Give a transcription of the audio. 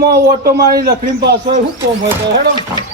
Auto મારી લખડી પાછો શું કોમ હોય તો હેડો.